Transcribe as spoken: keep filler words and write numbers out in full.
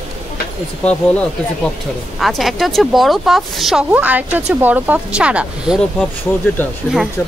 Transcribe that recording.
হচ্ছে পাফওয়ালা, একটা হচ্ছে পাফ ছাড়া। আচ্ছা, একটা হচ্ছে বড় পাফ সহ আর একটা হচ্ছে বড় পাফ ছাড়া। বড় পাফ সহ যেটা, সেটা হচ্ছে।